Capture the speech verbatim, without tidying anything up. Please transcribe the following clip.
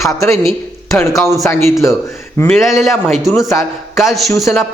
ठाकरेंनी ठणकावून सांगितलं. मिळालेल्या माहितीनुसार काल शिवसेना.